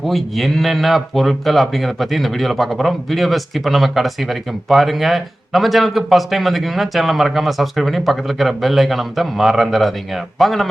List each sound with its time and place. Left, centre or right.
0.0 s speech: centre